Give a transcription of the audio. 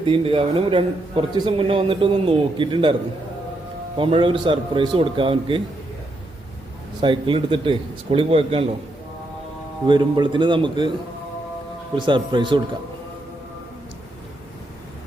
എത്തിയിട്ടുണ്ട്. അവനും കുറച്ച് ദിവസം മുന്നേ വന്നിട്ടൊന്ന് നോക്കിയിട്ടുണ്ടായിരുന്നു. അപ്പോൾ നമ്മളൊരു സർപ്രൈസ് കൊടുക്കാം അവനക്ക്. സൈക്കിൾ എടുത്തിട്ട് സ്കൂളിൽ പോയേക്കാണല്ലോ, വരുമ്പോഴത്തേന് നമുക്ക് ഒരു സർപ്രൈസ് കൊടുക്കാം.